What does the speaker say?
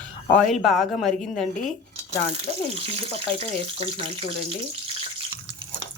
Oil బాగా మరిగిందండి. దాంట్లో నేను జీడిపప్పు అయితే వేసుకుంటున్నాను చూడండి.